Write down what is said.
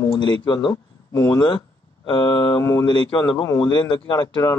മൂന്നിലേക്ക് വന്നു. മൂന്നിലേക്ക് വന്നപ്പോൾ മൂന്നിൽ എന്തൊക്കെ കണക്റ്റഡ് ആണ്?